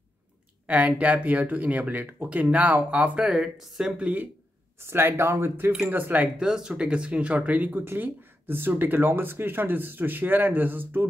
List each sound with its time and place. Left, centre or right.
0.7 s speech: centre
3.3 s speech: centre
4.0 s speech: right
4.7 s speech: right
5.9 s speech: right
6.2 s speech: centre; by 11.1 s right